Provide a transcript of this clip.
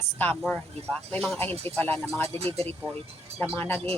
Scammer, di ba? May mga ahente pala na mga delivery boy na mga nag.